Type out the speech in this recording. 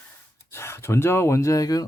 자, 전자와 원자핵은